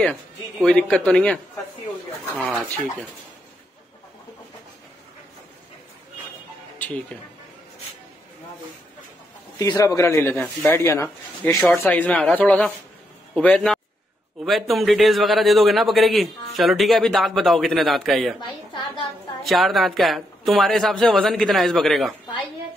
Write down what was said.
है, कोई दिक्कत तो नहीं है? हाँ ठीक है, ठीक है। तीसरा बकरा ले लेते हैं, बैठ गया ना। ये शॉर्ट साइज में आ रहा है थोड़ा सा। उबैद ना, उबैद तुम डिटेल्स वगैरह दे दोगे ना बकरे की? चलो ठीक है। अभी दांत बताओ कितने दांत का है ये? चार दांत का है। तुम्हारे हिसाब से वजन कितना है इस बकरे का?